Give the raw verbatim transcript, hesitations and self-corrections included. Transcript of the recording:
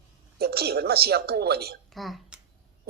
เอฟซีมันมาเสียปูบ่นี่ ค่ะ